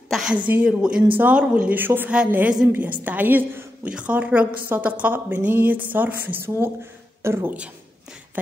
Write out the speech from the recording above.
تحذير وإنذار، واللي يشوفها لازم بيستعيذ ويخرج صدقة بنية صرف سوء الرؤية.